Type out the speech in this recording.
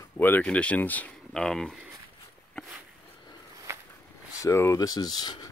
Weather conditions. So this is